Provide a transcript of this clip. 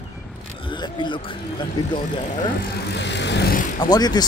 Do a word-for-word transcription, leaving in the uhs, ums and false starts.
Let me look, let me go there. I want you to